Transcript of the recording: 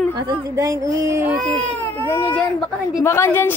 Asan si Dine? Uy, tignan niyo dyan. Baka nandyan. Baka dyan.